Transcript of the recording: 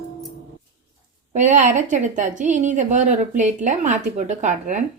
இப்போ இதை அரைச்செடுத்தாச்சு. இனி இதை வேறொரு பிளேட்டில் மாற்றி போட்டு காட்டுறேன்.